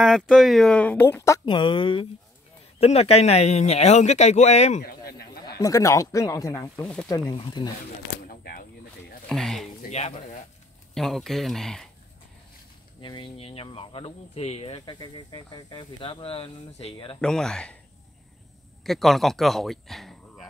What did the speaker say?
Tới 4 tấc mà. Tính ra cây này nhẹ hơn cái cây của em. Mà cái ngọn thì nặng, đúng là cái trên thì ngọn thì nặng. Này. Nhưng mà ok nè. Nhâm mọt có đúng thì cái phi tớp nó xì ra đó. Đúng rồi. Cái con còn cơ hội.